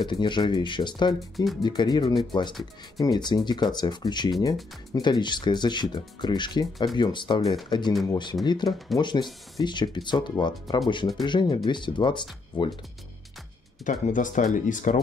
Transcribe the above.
Это нержавеющая сталь и декорированный пластик. Имеется индикация включения, металлическая защита крышки, объем составляет 1,8 литра, мощность 1500 Вт, рабочее напряжение 220 вольт. Итак, мы достали из коробки.